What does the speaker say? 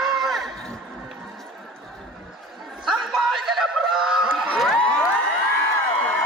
Sampai Zeliangrong!